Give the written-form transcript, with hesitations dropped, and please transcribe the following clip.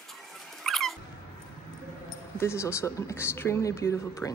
This is also an extremely beautiful print.